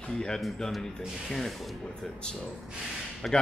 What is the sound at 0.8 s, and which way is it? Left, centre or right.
Speech, centre.